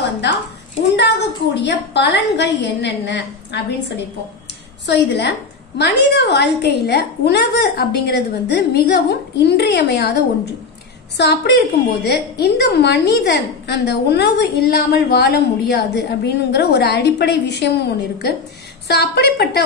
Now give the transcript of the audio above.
வந்தா உண்டாகக்கூடிய பலன்கள் என்னென்ன அப்படின்னு சொல்லியிருப்போம். ஸோ இதுல மனித வாழ்க்கையில உணவு அப்படிங்கிறது வந்து மிகவும் இன்றியமையாத ஒன்று. ஸோ அப்படி இருக்கும்போது இந்த மனிதன் அந்த உணவு இல்லாமல் வாழ முடியாது அப்படிங்கிற ஒரு அடிப்படை விஷயமும் ஒன்று இருக்கு. ஸோ அப்படிப்பட்ட